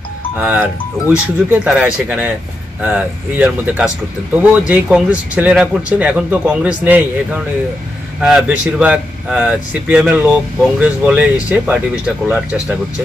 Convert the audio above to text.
আর ওই সুযোগে তারা সেখানে ইয়ার মধ্যে কাজ করতেন। তবুও যেই কংগ্রেস ছেলেরা করছেন, এখন তো কংগ্রেস নেই, এই কারণে বেশিরভাগ সিপিএমের লোক কংগ্রেস বলে এসে পার্টি অফিসটা খোলার চেষ্টা করছে।